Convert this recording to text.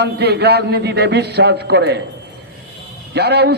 রাজনীতিতে বিশ্বাস করে, যারা।